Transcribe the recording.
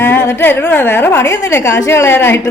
എന്നിട്ട് എന്നോട് വേറെ പണിയൊന്നുമില്ല കാശ് കളയാനായിട്ട്.